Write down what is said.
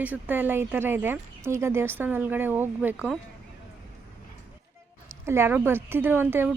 ಸುತ್ತ ಎಲ್ಲ ಈ ಥರ ಇದೆ. ಈಗ ದೇವಸ್ಥಾನದ ಒಳಗಡೆ ಹೋಗಬೇಕು. ಅಲ್ಲಿ ಯಾರೋ ಬರ್ತಿದ್ರು ಅಂತ ಹೇಳ್ಬಿಟ್ಟು.